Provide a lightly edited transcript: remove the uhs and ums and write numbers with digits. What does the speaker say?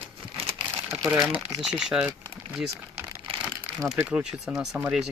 которая защищает диск. Она прикручивается на саморезик.